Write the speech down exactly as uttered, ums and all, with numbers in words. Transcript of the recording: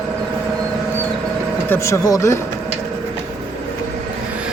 I te przewody.